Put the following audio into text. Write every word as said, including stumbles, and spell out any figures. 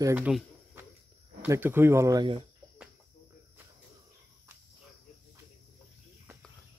একদম দেখতে খুবই ভালো লাগে।